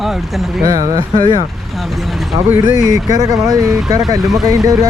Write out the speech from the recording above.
അതെയാ. അപ്പൊ ഇവിടെ ഈക്കാരൊക്കെ നമ്മളെ ഈക്കാരെ കല്ലുമ്മക്കൈന്റെ ഒരു